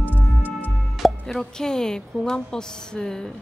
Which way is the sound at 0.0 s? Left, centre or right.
Left.